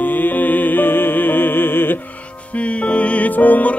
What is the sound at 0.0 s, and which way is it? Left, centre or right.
Music, left.